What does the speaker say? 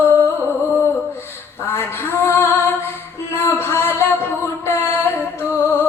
पान्हा नभाला फुटतो.